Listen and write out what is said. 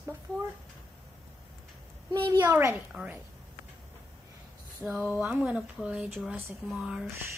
Before? Maybe already. So I'm gonna play Jurassic Marsh.